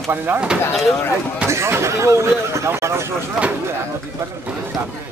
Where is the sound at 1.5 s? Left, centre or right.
Right.